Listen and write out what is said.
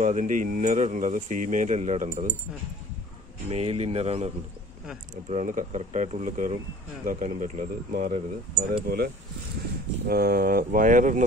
അതിന്റെ ഇന്നർ ഇടേണ്ടത് ഫീമെയിൽ അല്ല ഇടേണ്ടത്, മെയിൽ ഇന്നറാണ് ഇടേണ്ടത്. അപ്പോഴാണ് കറക്റ്റായിട്ട് ഉള്ളിൽ കയറും, ഇതാക്കാനും പറ്റില്ല, അത് മാറരുത്. അതേപോലെ വയറിടുന്ന.